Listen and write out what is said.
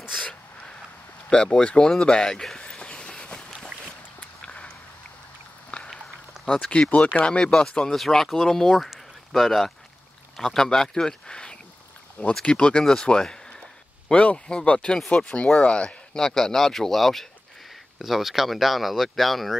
Bad boy's going in the bag. Let's keep looking. I may bust on this rock a little more, but I'll come back to it. Let's keep looking this way. Well, I'm about 10 foot from where I knocked that nodule out. As I was coming down, I looked down and